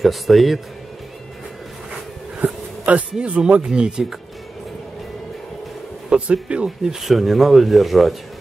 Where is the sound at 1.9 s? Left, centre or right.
Centre.